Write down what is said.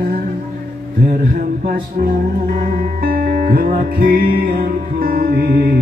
Terhempasnya kelakianku.